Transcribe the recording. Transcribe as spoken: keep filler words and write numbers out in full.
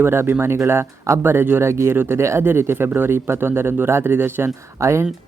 ಇವರ ಅಭಿಮಾನಿಗಳ ಅಬ್ಬರ ಜೋರಾಗಿ ಇರುತ್ತದೆ. ಅದೇ ರೀತಿ ಫೆಬ್ರವರಿ ಇಪ್ಪತ್ತೊಂದರಂದು ರಾತ್ರಿ ದರ್ಶನ್ ಐ.